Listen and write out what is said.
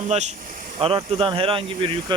Vatandaş Araklı'dan herhangi bir yukarı